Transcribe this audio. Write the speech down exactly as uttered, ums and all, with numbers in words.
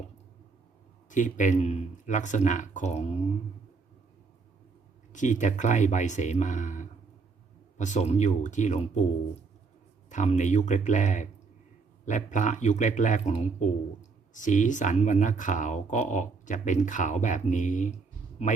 ที่เป็นลักษณะของ ขี้ตะไคร่ใบเสมา ผสมอยู่ที่หลวงปู่ ทำในยุคแรกๆและพระยุคแรกๆของหลวงปู่สีสันวรรณขาวก็ออกจะเป็นขาวแบบนี้ ไม่